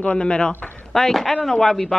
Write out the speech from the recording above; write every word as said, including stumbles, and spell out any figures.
Go in the middle. Like, I don't know why we bought.